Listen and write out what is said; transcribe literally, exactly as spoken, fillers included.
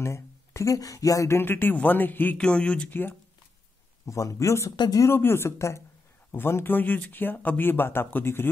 है, ठीक है। ये आइडेंटिटी वन ही क्यों यूज किया, वन भी हो सकता है, जीरो भी हो सकता है, वन क्यों यूज किया, अब ये बात आपको दिख रही।